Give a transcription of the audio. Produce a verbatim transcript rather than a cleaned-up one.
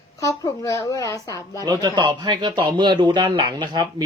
ครอบคลุมระยะเวลา สาม วัน เราจะ นะคะ ตอบให้ก็ต่อเมื่อดูด้านหลังนะครับ